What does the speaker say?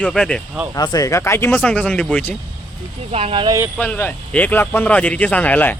झोप्या ते. हो. असं आहे का? काय किंमत सांगता संदीप भाऊची? तिची सांगायला 1.15 आहे. 1,15,000ची सांगायला आहे.